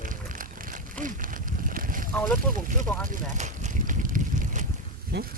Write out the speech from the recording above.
เอาแล้วพวกผมซื้อสองอันอยู่ไหน